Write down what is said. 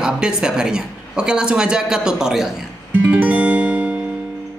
Update setiap harinya. Oke, langsung aja ke tutorialnya.